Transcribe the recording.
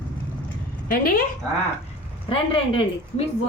రండి రండి రండి రండి. మీకు.